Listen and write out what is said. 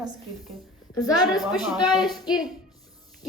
Скільки? Зараз Багато. посчитаю, скільки.